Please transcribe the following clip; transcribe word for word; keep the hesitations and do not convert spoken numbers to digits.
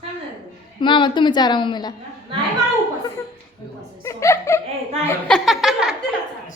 मामा, तुम्ही चारा मम्मीला. नाही, मला उपास आहे. उपास आहे, सोमवार. ए, नाही. तिला- तिला चारा.